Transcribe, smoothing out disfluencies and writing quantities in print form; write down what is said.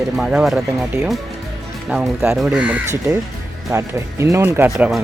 சரி, மழை வர்றதுங்காட்டியும் நான் உங்களுக்கு அறுவடையை முடிச்சுட்டு காட்டுறேன். இன்னொன்று காட்டுறேன் வாங்க.